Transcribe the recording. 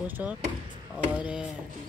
और।